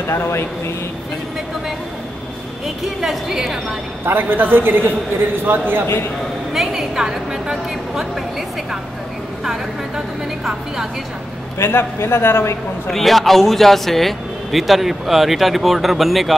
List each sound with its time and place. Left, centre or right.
0.0 s a man's voice: left
3.0 s a woman's voice: centre
4.0 s a man's voice: right
6.5 s a woman's voice: centre
9.4 s a woman's voice: centre
11.5 s a man's voice: left
12.9 s speech: centre